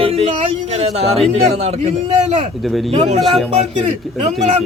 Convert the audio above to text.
ഇത് വലിയൊരു വിഷയമാക്കി എടുത്തിരിക്കുകയാണ്.